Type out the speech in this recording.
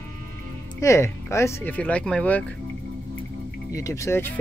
Yeah, guys, if you like my work, YouTube search.